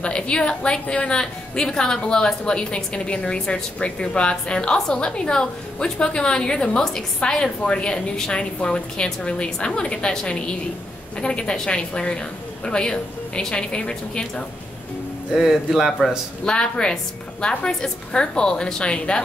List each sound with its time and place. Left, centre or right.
0.0 s a woman's voice: centre
15.3 s speech: centre
16.4 s a woman's voice: centre